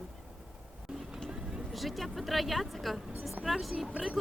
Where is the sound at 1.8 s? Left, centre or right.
Centre.